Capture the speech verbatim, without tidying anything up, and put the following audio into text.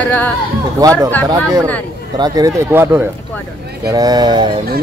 Ekuador. Terakhir, terakhir itu Ekuador ya? Ekuador. Keren. Ini.